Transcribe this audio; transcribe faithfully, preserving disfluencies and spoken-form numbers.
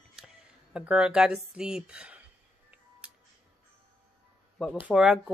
A girl gotta sleep. But before I go,